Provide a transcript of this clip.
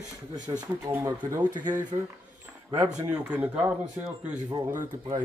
Dus dat is goed om cadeau te geven. We hebben ze nu ook in de garden sale. Kun je ze voor een leuke prijs.